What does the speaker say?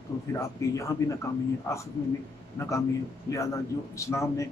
तो फिर आपकी यहाँ भी नाकामी है, आखिरत में भी नाकामी है। लिहाजा जो इस्लाम ने।